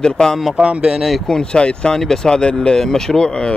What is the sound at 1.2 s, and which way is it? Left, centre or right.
Speech, centre.